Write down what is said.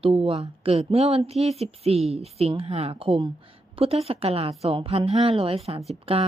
ตัว เกิดเมื่อวันที่ 14 สิงหาคม พุทธศักราช 2539